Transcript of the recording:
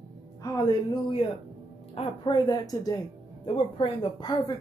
Hallelujah. I pray that today, that we're praying the perfect